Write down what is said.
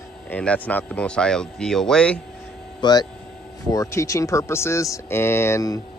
And that's not the most ideal way, but for teaching purposes and